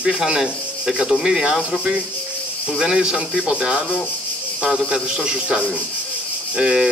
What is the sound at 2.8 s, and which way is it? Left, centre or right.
Speech, centre.